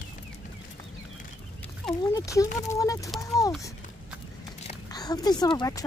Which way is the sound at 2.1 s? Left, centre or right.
Centre.